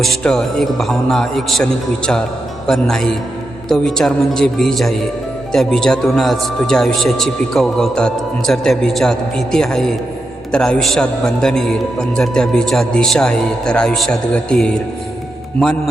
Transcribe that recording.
गोष्ट, एक भावना, एक क्षणिक विचार पण नाही. तो विचार म्हणजे बीज आहे. त्या बीजातूनच तुझ्या आयुष्याची पिकं उगवतात. जर त्या बीजात भीती आहे तर आयुष्यात बंधन येईल, पण जर त्या बीजात दिशा आहे तर आयुष्यात गती येईल. मन.